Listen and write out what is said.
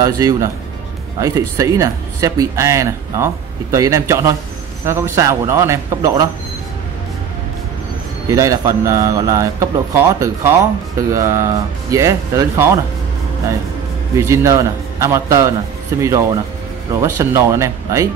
Brazil nè, đấy, Thụy Sĩ nè, Serbia nè. Đó, thì tùy anh em chọn thôi. Nó có cái sao của nó anh em, cấp độ đó. Thì đây là phần gọi là cấp độ khó, từ khó, từ dễ cho đến khó nè. Đây, beginner nè, amateur nè, semi pro nè, professional anh em. Đấy.